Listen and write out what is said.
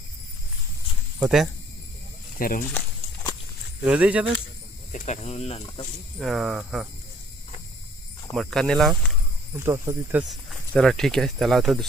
होत्या. रोज याच्यातच. हां, मटका नेला तो असा तिथंच. चला ठीक आहे, त्याला आता.